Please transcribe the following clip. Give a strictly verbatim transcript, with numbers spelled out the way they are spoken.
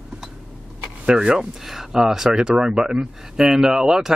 There we go. Uh, sorry, I hit the wrong button. And uh, a lot of times